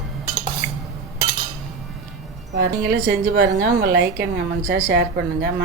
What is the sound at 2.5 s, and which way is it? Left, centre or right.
A woman's voice, right.